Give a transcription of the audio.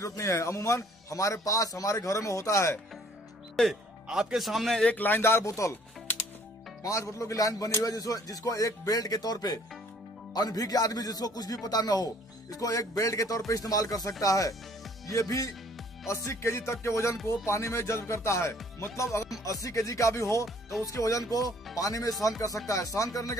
जरूरत नहीं है, अमूमन हमारे पास हमारे घरों में होता है। आपके सामने एक लाइनदार बोतल, 5 बोतलों की लाइन बनी हुई है, जिसको एक बेल्ट के तौर पे अनभिज्ञ आदमी जिसको कुछ भी पता न हो, इसको एक बेल्ट के तौर पे इस्तेमाल कर सकता है। ये भी 80 केजी तक के वजन को पानी में जज्ब करता है। मतलब अगर 80 केजी का भी हो तो उसके वजन को पानी में सहन कर सकता है। सहन करने के